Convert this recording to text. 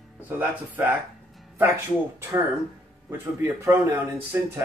So that's a factual term, which would be a pronoun in syntax.